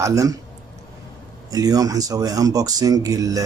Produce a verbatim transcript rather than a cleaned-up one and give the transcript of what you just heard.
علم. اليوم حنسوي unboxing.